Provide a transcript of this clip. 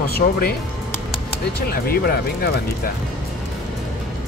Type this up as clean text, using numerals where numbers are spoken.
Sobre. Echen la vibra, venga, bandita.